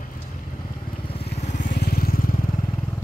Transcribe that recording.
(no speech)